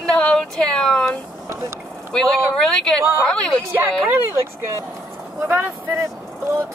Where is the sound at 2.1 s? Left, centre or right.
Centre.